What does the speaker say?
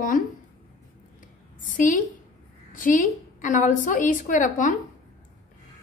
On C, G and also E square upon.